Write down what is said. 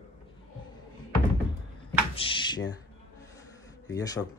Вообще. Вешалка.